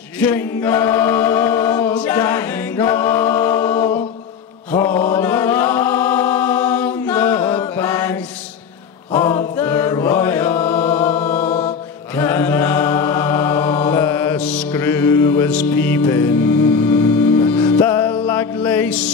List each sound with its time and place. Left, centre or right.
0.2 s choir: centre
4.7 s chant: centre
7.5 s mantra: centre
9.1 s chant: centre
11.3 s music: left
12.2 s chant: centre
18.2 s music: centre